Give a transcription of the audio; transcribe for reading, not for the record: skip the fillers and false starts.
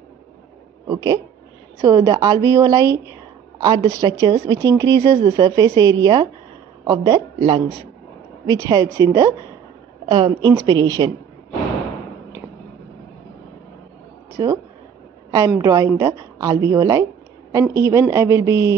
Okay, so the alveoli are the structures which increases the surface area of the lungs, which helps in the inspiration. So I am drawing the alveoli, and even I will be